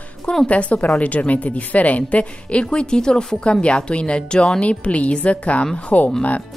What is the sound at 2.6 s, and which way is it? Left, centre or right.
A woman's voice, left.